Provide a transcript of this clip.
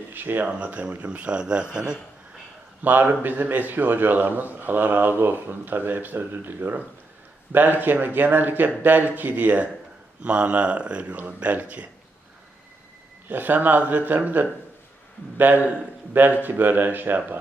Şeyi anlatayım hocam müsaade ederseniz. Malum bizim eski hocalarımız, Allah razı olsun, tabii hepsine özür diliyorum. Belki mi? Genellikle belki diye mana veriyorlar. Belki. Efendi Hazretlerimiz de belki böyle şey yapar.